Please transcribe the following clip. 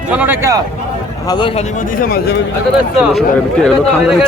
16 টাকা। হাজার খানি মধ্যে 1600 টাকা বিক্রি হলো খানদানি।